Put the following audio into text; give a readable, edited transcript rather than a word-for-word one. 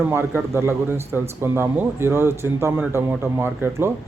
Market ధరల గురించి తెలుసుకుందాము. ఈరోజు చింతామణి టమోటా మార్కెట్లో.